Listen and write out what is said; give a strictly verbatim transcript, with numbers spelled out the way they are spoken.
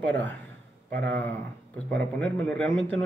Para, para, pues para ponérmelo. Realmente no.